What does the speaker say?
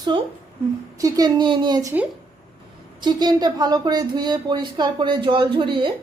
Chicken নিয়ে নিয়েছি। চিকেনটা ভালো করে ধুয়ে পরিষ্কার করে জল ঝরিয়ে।